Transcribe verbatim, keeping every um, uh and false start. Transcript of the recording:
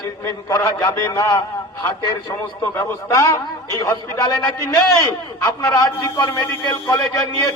Treatment করা যাবে না, হার্টের সমস্ত ব্যবস্থা এই হসপিটালে নাকি নেই। আপনারা আরজিকর মেডিকেল কলেজে নিয়ে।